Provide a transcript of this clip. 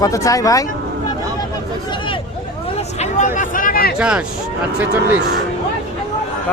কত চাই ভাই? 50 আর 46।